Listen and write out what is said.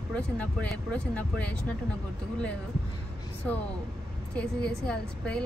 ఎప్పుడో చిన్నప్పుడు వేసినట్టు నాకు గుర్తు లేదు. సో చేసి చేసి అలసిపోయి.